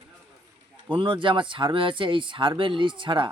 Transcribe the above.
পুনর্ যে আমার সার্ভে হয়েছে, এই সার্ভের লিস্ট ছাড়া।